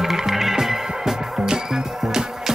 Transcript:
(no speech)